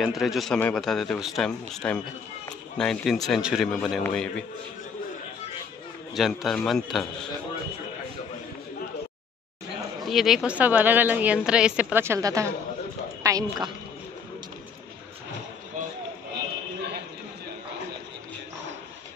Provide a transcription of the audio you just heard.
यंत्र जो समय बता देते उस टाइम में 19th century में बने हुए ये भी जंतर मंतर। ये देखो सब अलग अलग यंत्र, इससे पता चलता था टाइम का।